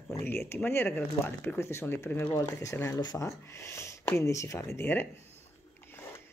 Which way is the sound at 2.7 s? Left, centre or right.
Left.